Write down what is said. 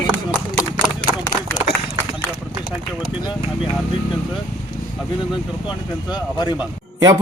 इन्फोसिस कंपनीचं आमच्या प्रतिष्ठानच्या वतीनं आम्ही हार्दिक त्यांचं अभिनंदन करतो आणि त्यांचं आभारी मानतो. या.